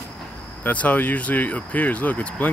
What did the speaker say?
That's how it usually appears. Look, it's blinking.